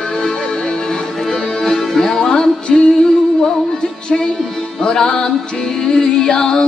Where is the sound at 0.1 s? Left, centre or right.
Centre.